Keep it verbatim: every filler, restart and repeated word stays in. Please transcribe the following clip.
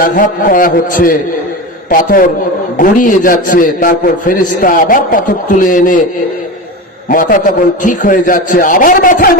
আঘাত করা হচ্ছে, পাথর গড়িয়ে যাচ্ছে। তারপর ফেরেশতা আবার পাথর তুলে এনে মাথা তখন ঠিক হয়ে যাচ্ছে, আবার মাথায়।